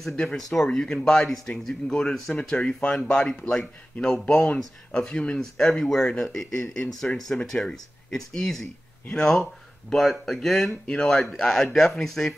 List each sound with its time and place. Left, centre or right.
0.1 s speech: centre
5.0 s speech: centre